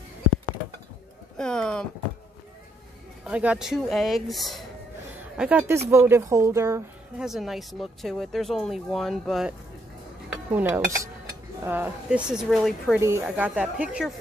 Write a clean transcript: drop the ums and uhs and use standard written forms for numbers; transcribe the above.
I got 2 eggs. I got this votive holder. It has a nice look to it. There's only one, but who knows. This is really pretty. I got that picture.